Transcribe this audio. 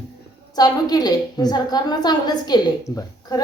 चालू केले, हे सरकारनं चांगलंच केले. खरं.